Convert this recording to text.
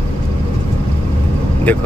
देखो।